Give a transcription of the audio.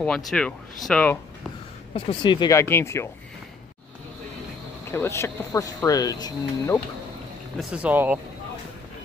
One too. So let's go see if they got Game Fuel. Okay, let's check the first fridge. Nope. This is all.